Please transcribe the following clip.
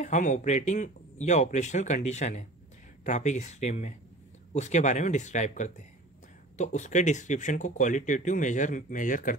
हम ऑपरेटिंग या operational condition है ट्रैफिक स्ट्रीम में, उसके बारे में डिस्क्राइब करते हैं। तो उसके डिस्क्रिप्शन को क्वालिटेटिव मेजर करते।